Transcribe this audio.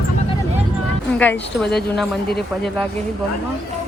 Guys, તો બધા જૂના મંદિરે પગે લાગે છે ગામમાં.